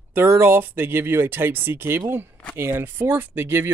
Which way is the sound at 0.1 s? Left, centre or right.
Right.